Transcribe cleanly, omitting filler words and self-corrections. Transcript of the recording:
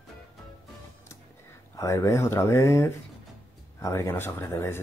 A ver, ¿ves? Otra vez. A ver qué nos ofrece, ¿ves?